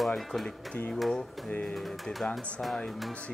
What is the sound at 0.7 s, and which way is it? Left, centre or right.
Speech, left.